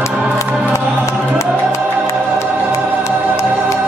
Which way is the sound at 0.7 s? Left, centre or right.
Left.